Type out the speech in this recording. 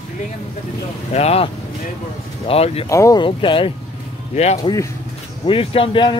Yeah. Oh, okay. Yeah, we just come down here.